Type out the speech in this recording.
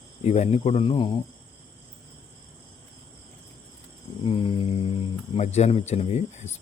ఇవన్నీ కూడాను మధ్యాహ్నం ఇచ్చినవి.